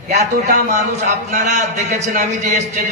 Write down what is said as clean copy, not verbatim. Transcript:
এতটা মানুষ আপনারা দেখেছেন, আমি যে স্টেজ।